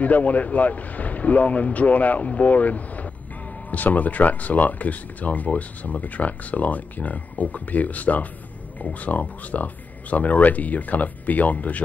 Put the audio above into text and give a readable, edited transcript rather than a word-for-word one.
You don't want it like long and drawn out and boring. And some of the tracks are like acoustic guitar and voice, and some of the tracks are like, you know, all computer stuff, all sample stuff. So I mean, already you're kind of beyond a genre.